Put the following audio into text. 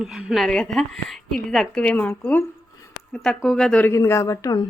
ఉన్నారు కదా, ఇది తక్కువే, మాకు తక్కువగా దొరికింది కాబట్టి.